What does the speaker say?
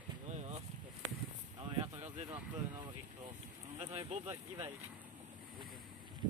No jo. Ale já to rozjedu na Nový rychlost. Vezmeme bobek, dívej.